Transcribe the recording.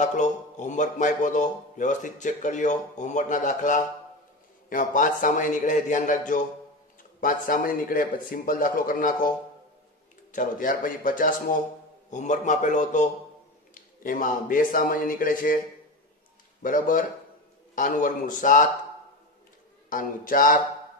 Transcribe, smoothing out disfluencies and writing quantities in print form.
દાખલો હોમવર્કમાં આપ્યો હતો, વ્યવસ્થિત ચેક કરી લ્યો હોમવર્કના દાખલા. એમાં 5 સામાન્ય નીકળે, ધ્યાન રાખજો. 5 સામાન્ય નીકળે પછી સિમ્પલ દાખલો કરી નાખો. ચાલો, ત્યાર પછી 50મો હોમવર્કમાં આપેલો હતો, એમાં 2 સામાન્ય નીકળે છે, બરાબર. આનું વર્ગમૂળ 7, આનું 4.